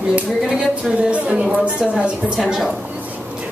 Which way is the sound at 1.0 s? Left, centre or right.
Right.